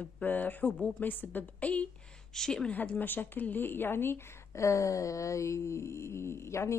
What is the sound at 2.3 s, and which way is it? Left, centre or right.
Speech, centre.